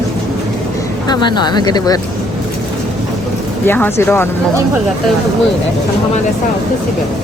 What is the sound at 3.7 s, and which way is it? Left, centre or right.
Speech, centre.